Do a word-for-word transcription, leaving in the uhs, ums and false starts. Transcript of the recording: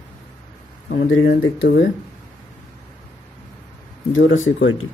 আমাদের এখানে দেখতে হবে জোড় আছে কয়টি।